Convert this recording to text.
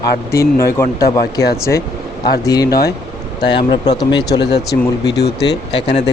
8 দিন 9 ঘন্টা বাকি আছে, আর দিনই নয়। তাই আমরা প্রথমেই চলে যাচ্ছি মূল ভিডিওতে। এখানে।